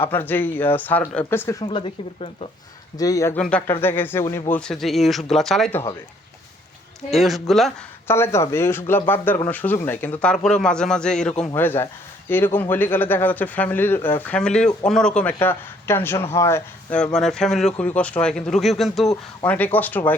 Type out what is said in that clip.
আপনার যেই স্যার প্রেসক্রিপশনগুলো দেখিয়ে বের করেন তো, যেই একজন ডাক্তার দেখাইছে উনি বলছে যে এই ওষুধগুলো চালাইতে হবে, এই ওষুধগুলা চালাইতে হবে, এই ওষুধগুলো বাদ দেওয়ার কোনো সুযোগ নাই। কিন্তু তারপরেও মাঝে মাঝে এরকম হয়ে যায়। এরকম হলে গেলে দেখা যাচ্ছে ফ্যামিলির অন্যরকম একটা টেনশন হয়, মানে ফ্যামিলিরও খুবই কষ্ট হয়, কিন্তু রুগীও কিন্তু অনেকটাই কষ্ট পায়।